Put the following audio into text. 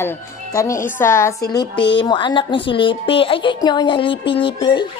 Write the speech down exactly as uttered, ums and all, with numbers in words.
Kani isa si Lipi, mo anak ni si Lipi. Ay, nyo niya Lipi Lipi oy.